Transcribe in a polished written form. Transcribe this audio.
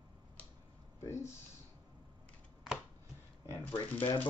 Base. And Breaking Bad.